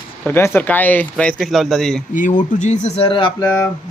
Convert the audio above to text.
तर गणेश सर, काय प्राईस कशी लावली दादा? ही O2 jeans sir आपल्या.